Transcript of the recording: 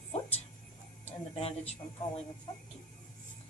Foot and the bandage from falling apart.